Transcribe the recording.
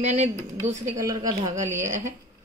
मैंने दूसरे कलर का धागा लिया है।